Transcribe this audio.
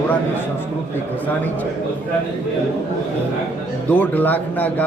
ધોરાની સંસ્કૃતિ ઘસાણી છે. 1.5 લાખના.